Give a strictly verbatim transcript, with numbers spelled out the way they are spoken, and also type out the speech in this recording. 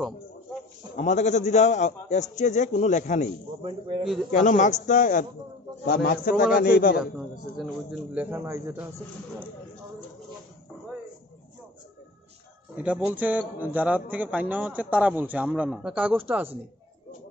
আমাদের কাছে যেটা এসছে যে কোনো লেখা নেই, কেন মাস্কটা বা মাস্কের টাকা নেই বা আপনার কাছে যে ওই দিন লেখা নাই যেটা আছে। এটা বলছে যারা থেকে ফাইন নেওয়া হচ্ছে তারা বলছে, আমরা না। না, কাগজটা আসেনি।